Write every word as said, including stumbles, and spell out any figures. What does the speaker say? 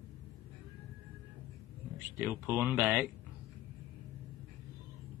They're still pulling back.